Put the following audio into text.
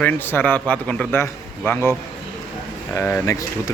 Friends யாராவது பார்த்து கொண்டிருந்தா வாங்கோ. நெக்ஸ்ட் 2-3.